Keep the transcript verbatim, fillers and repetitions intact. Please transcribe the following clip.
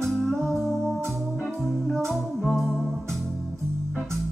Alone no more.